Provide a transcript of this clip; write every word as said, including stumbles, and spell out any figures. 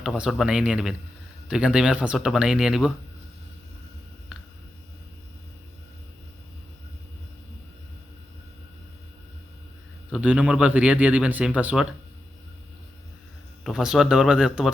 একটা পাসওয়ার্ড বানিয়ে নিয়ে নেবেন। তো এখান থেকে আমি আর পাসওয়ার্ডটা বানিয়ে নিয়ে নিব। তো দুই নম্বর বার ফিরিয়ে দিয়ে দিবেন সেম পাসওয়ার্ড। তো পাসওয়ার্ড দেওয়ার বাদে দেখতে।